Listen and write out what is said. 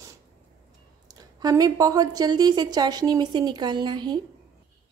हमें बहुत जल्दी इसे चाशनी में से निकालना है।